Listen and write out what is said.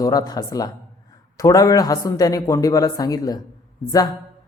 जोरात हसला. थोडा वेळ हसून त्याने कोंडीबाला सांगितलं, जा.